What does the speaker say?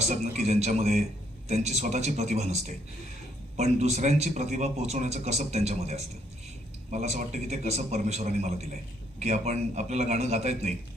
असतात ना की ज्यांच्यामध्ये त्यांची स्वतःची प्रतिभा नसते, पण दुसऱ्यांची प्रतिभा पोहोचवण्याचं कसब त्यांच्यामध्ये असतं. मला असं वाटतं की ते कसब परमेश्वराने मला दिलं आहे की आपल्याला गाणं गाता येत नाही.